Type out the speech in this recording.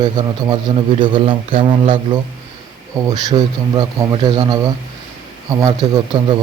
এই কারণে তোমার জন্য ভিডিও করলাম। কেমন লাগলো অবশ্যই তোমরা কমেন্টে জানাবা। আমার থেকে অত্যন্ত।